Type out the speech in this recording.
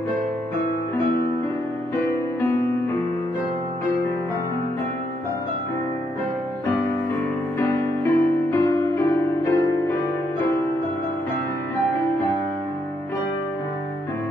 (no speech)